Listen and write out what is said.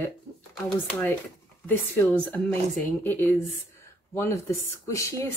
I was like, this feels amazing. It is one of the squishiest